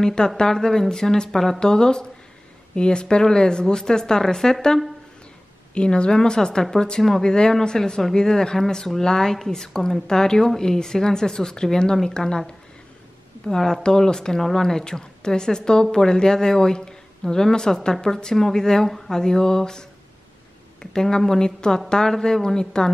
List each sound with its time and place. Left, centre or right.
0.0 s speech: centre
5.8 s speech: centre
13.5 s speech: centre